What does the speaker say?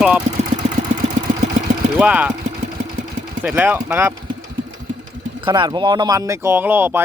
กรอบ ถือว่า เสร็จแล้วนะครับ ขนาดผมเอาน้ำมันในกองล่อไป